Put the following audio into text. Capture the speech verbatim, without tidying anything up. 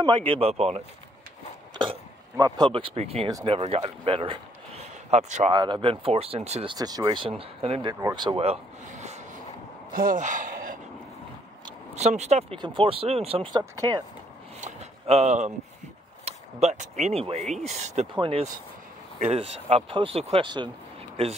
I might give up on it. My public speaking has never gotten better. I've tried. I've been forced into the situation, and it didn't work so well. Some stuff you can force through and some stuff you can't. Um, but anyways, the point is, is I posed the question, is